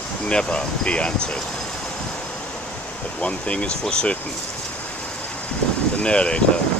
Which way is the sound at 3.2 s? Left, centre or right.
Left.